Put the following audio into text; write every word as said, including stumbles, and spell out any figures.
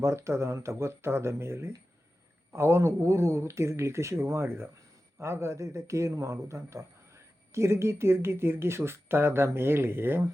ಬರ್ತದ ಅಂತ ಗೊತ್ತಾದ ಮೇಲೆ ಅವನು ಊರೂರು ತಿರುಗಲಿಕ್ಕೆ ಶುರು ಮಾಡಿದ. ಹಾಗಾದರೆ ಇದಕ್ಕೇನು ಮಾಡುವುದಂತ ತಿರುಗಿ ತಿರುಗಿ ತಿರುಗಿ ಸುಸ್ತಾದ ಮೇಲೆ.